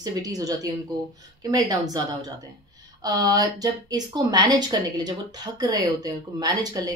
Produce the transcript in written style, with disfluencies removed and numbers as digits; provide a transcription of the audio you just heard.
Sensitivities हो जाती है उनको कि मेल्टडाउन ज़्यादा हो जाते हैं। जब इसको मैनेज करने के लिए, जब वो थक रहे होते हैं, उनको मैनेज करने।